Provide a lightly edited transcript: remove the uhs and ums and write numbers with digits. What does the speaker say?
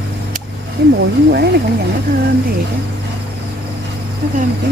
Cái mùi húng quế này công nhận nó thơm thiệt á. Nó thơm một cái.